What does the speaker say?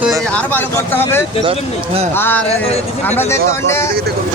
আরো ভালো করতে হবে। আর আমরা যেহেতু।